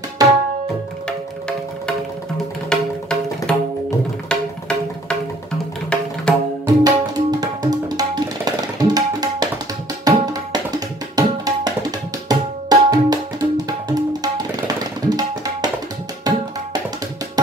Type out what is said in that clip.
(no speech)